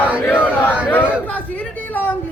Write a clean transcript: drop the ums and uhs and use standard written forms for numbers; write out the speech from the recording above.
Working class unity long.